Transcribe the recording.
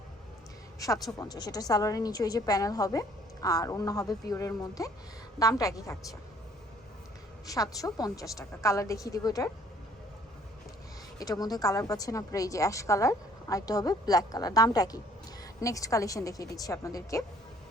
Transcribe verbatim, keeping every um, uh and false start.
সাতশো পঞ্চাশ। এটা সালোয়ারের নিচে ওই যে প্যানেল হবে আর অন্য হবে পিওরের মধ্যে, দামটা একই থাকছে সাতশো পঞ্চাশ টাকা। কালার দেখিয়ে দিব এটার। এটার মধ্যে কালার পাচ্ছেন আপনারা এই যে অ্যাশ কালার, আর একটা হবে ব্ল্যাক কালার, দামটা একই। নেক্সট কালেকশন দেখিয়ে দিচ্ছি আপনাদেরকে।